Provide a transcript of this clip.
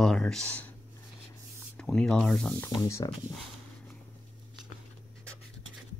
$20 on 27.